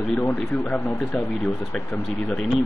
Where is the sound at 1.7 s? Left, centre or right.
Centre.